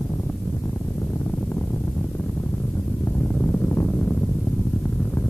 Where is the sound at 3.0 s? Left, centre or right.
Left.